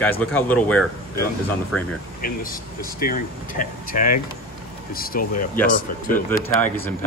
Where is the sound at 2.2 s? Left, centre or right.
Left.